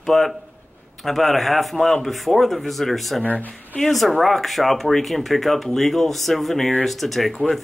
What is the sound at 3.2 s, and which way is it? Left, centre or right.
Speech, left.